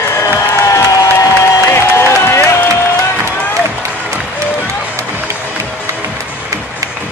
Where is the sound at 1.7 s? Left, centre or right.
Left.